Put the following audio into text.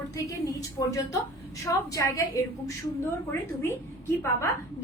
থেকে নিচ পর্যন্ত সব জায়গায় এরকম সুন্দর করে তুমি কি পাবা?